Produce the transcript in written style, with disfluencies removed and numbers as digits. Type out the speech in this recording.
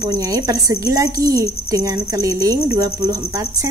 Mempunyai persegi lagi dengan keliling 24 cm.